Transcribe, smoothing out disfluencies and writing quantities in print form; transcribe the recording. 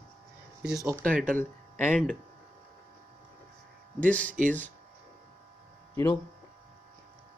which is octahedral, and this is, you know,